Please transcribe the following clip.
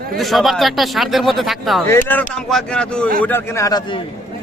কিন্তু সবার তো একটা স্বার্থের মধ্যে থাকতে হবে। এইটার দাম কয়েক কেনা, তুই ওইটার কেনা হাঁটাচ্ছি।